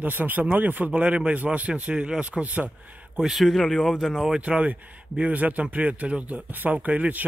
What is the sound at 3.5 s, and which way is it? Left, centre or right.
Speech, centre.